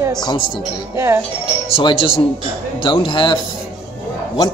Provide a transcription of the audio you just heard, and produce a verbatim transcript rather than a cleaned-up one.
Yes. Constantly. Yeah. So I just n- don't have one.